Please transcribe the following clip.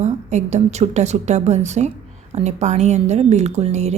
એકદમ છૂટા છૂટા બનશે અને પાણી અંદર બિલકુલ નહીં રહે.